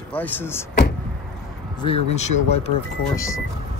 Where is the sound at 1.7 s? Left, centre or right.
Centre.